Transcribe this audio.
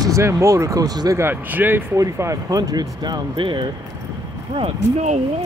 And motor coaches, they got J4500s down there. Bro, no way.